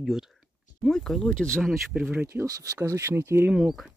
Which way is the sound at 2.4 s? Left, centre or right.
Right.